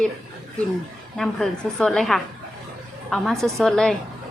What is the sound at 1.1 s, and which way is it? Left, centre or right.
A woman's voice, centre.